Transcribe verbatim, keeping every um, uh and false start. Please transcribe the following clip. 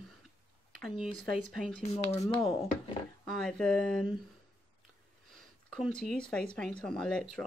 and use face painting more and more, I've um, come to use face paint on my lips.